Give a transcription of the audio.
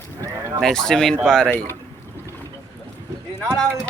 Next மீன் பாறை. இது நாலாவது.